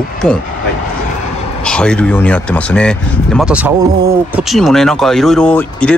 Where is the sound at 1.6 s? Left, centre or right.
Centre.